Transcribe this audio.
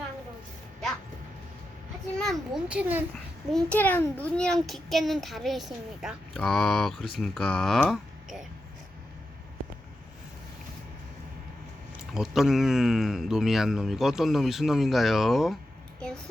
입니다. 하지만 몸체랑 눈이랑 깊게는 다르십니다. 아, 그렇습니까? 네. 어떤 놈이 한 놈이고 어떤 놈이 수놈인가요? 얘는.